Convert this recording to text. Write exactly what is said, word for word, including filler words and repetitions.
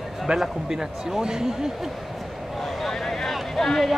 Bella combinazione.